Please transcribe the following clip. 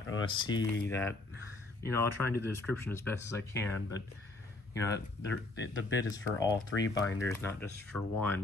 I want to see that, you know, I'll try and do the description as best as I can, but you know, the bid is for all three binders, not just for one.